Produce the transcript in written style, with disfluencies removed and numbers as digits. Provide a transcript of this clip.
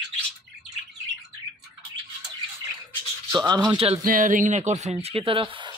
तो अब हम चलते हैं रिंग नेक और फिंच की तरफ।